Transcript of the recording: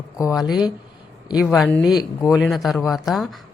కలుపుకోవాలి. ఇవన్నీ గోలిన తర్వాత.